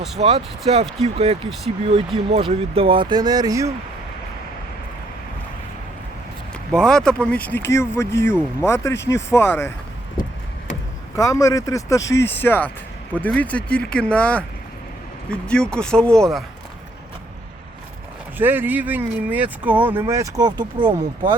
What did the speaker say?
Фосфат. Ця автівка, як і всі BYD, може віддавати енергію. Багато помічників водію, матричні фари, камери 360. Подивіться тільки на відділку салона. Вже рівень німецького автопрому.